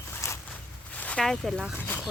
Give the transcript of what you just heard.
ใกล้เสร็จแล้วค่ะทุกคน